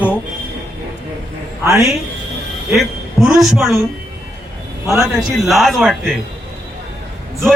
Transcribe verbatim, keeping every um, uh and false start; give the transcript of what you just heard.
आणि एक पुरुष म्हणून मला त्याची लाज वाटते. जो.